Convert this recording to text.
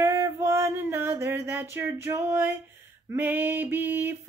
Serve one another that your joy may be